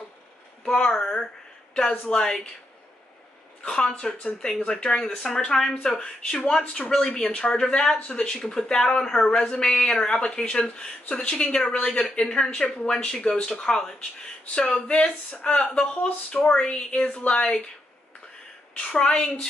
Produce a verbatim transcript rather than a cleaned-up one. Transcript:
bar does like concerts and things like during the summertime, so she wants to really be in charge of that so that she can put that on her resume and her applications so that she can get a really good internship when she goes to college. So this, uh, the whole story is like trying